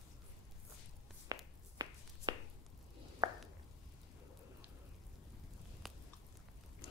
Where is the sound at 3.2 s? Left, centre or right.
Centre.